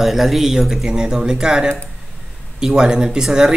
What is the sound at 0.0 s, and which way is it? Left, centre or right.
Speech, centre.